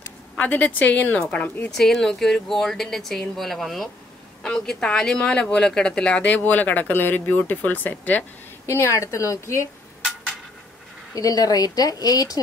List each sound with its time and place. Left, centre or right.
0.4 s speech: left
1.8 s speech: centre; by 8.3 s left
8.6 s a woman's voice: left
11.1 s speech: left